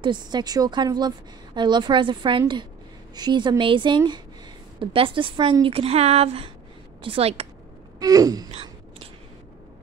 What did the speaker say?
The sexual kind of love. I love her as a friend. She's amazing. The bestest friend you can have. Just like.